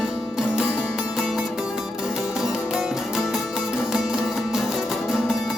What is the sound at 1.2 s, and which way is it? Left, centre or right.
Music, centre.